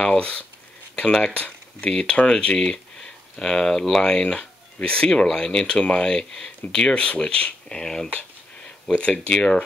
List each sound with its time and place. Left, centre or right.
0.2 s speech: left
8.9 s speech: left